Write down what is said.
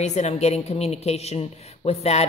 Reason I'm getting communication with that.